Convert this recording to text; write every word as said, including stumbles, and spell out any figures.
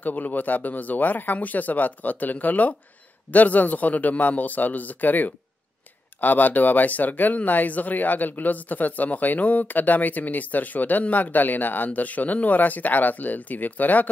ዝርከብሉ ቦታ ብምዝዋር ሓሙሽተ ሰባት ክቐትል እንከሎ ደርዘን ዝኾኑ ድማ ምቑሳሉ ዝዝከር እዩ። ኣብ ኣደባባይ ሰርገል ናይ ዝኽሪ ኣገልግሎት ዝተፈጸመ ኮይኑ፣ ቀዳመይቲ ሚኒስተር ሽወደን ማግዳሌና ኣንደርሾንን ወራሲት ዓራት ልእልቲ ቪክቶርያ።